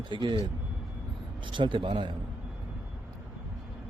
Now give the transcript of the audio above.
되게 주차할 데 많아요.